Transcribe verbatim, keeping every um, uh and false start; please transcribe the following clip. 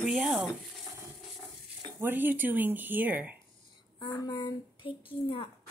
Brielle, what are you doing here? Um, I'm picking up.